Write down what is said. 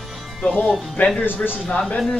The whole benders versus non-benders.